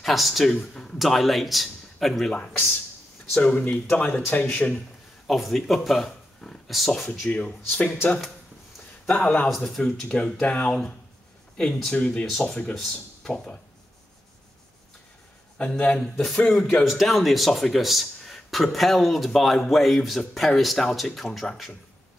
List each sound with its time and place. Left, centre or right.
0.0 s speech: centre
2.3 s speech: left
5.2 s speech: centre
6.4 s a sound: centre
6.9 s speech: centre
7.2 s speech: left
9.0 s speech: centre
12.3 s speech: centre
15.6 s speech: centre
16.0 s speech: centre
21.3 s speech: centre